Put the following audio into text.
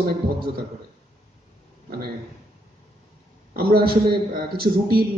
অনেক ভদ্রতা করে। মানে আমরা আসলে কিছু রুটিন।